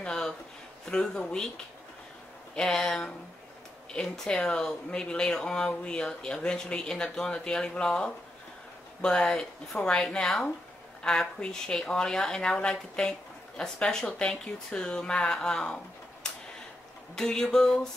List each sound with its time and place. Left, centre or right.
0.0 s a sound: centre
0.8 s speech: centre
2.5 s speech: centre